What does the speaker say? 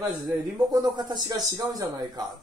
同じで、リモコンの形が違うんじゃないか。